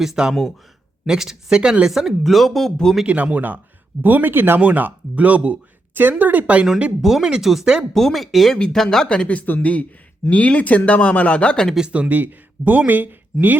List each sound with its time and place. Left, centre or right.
0.0 s speech: centre
3.1 s speech: right
4.6 s speech: right
5.9 s speech: right
7.0 s speech: centre
7.9 s speech: centre
9.0 s speech: left
11.9 s speech: right